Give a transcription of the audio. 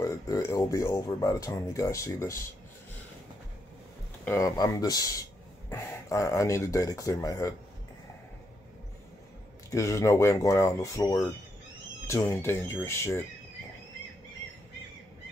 But it will be over by the time you guys see this. I need a day to clear my head. Because there's no way I'm going out on the floor doing dangerous shit.